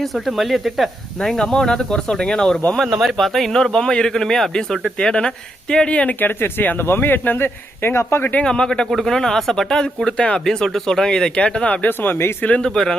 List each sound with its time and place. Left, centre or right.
0.0 s speech: centre
1.2 s a man's voice: centre
2.7 s a man's voice: centre
4.9 s a man's voice: centre
5.9 s speech: left
6.1 s speech: left
7.9 s speech: left
8.4 s a man's voice: centre
8.9 s a man's voice: centre
10.4 s a man's voice: centre; by 11.9 s left
11.9 s speech: left
12.5 s speech: centre
12.7 s a man's voice: centre